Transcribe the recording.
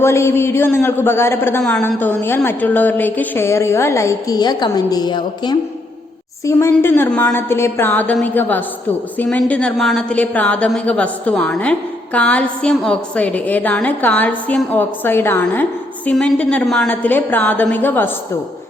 അതുപോലെ ഈ വീഡിയോ നിങ്ങൾക്ക് ഉപകാരപ്രദമാണെന്ന് തോന്നിയാൽ മറ്റുള്ളവരിലേക്ക് ഷെയർ ചെയ്യുക, ലൈക്ക് ചെയ്യുക, കമൻറ്റ് ചെയ്യുക. ഓക്കെ. സിമന്റ് നിർമ്മാണത്തിലെ പ്രാഥമിക വസ്തു. സിമന്റ് നിർമ്മാണത്തിലെ പ്രാഥമിക വസ്തുവാണ് കാൽസ്യം ഓക്സൈഡ്. ഏതാണ്? കാൽസ്യം ഓക്സൈഡ് ആണ് സിമന്റ് നിർമ്മാണത്തിലെ പ്രാഥമിക വസ്തു.